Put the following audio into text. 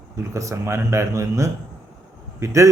ദുൽഖർ സൽമാൻ ഉണ്ടായിരുന്നു എന്ന് പിറ്റേ.